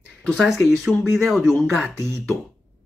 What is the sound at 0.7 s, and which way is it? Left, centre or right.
Speech, centre.